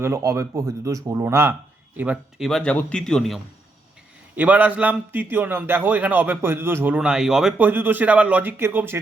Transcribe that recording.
গেল অব্যাপ্য হেতুদোষ হলো না। এবার যাব তৃতীয় নিয়ম। এবার আসলাম তৃতীয় নিয়ম। দেখো এখানে অব্যাপ্য হেতুদোষ হলো না। এই অব্যাপ্য হেতুদোষের আবার লজিক কীরকম সেটা।